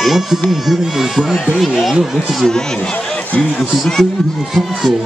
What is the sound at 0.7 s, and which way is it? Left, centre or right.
Speech, centre.